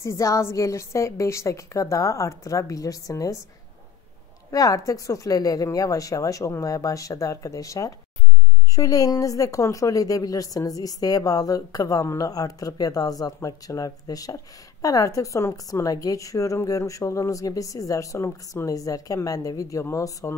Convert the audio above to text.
Size az gelirse 5 dakika daha arttırabilirsiniz. Ve artık suflelerim yavaş yavaş olmaya başladı arkadaşlar. Şöyle elinizle kontrol edebilirsiniz. İsteğe bağlı kıvamını artırıp ya da azaltmak için arkadaşlar. Ben artık sunum kısmına geçiyorum. Görmüş olduğunuz gibi sizler sunum kısmını izlerken ben de videomu son.